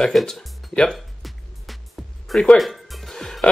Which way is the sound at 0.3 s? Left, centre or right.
Centre.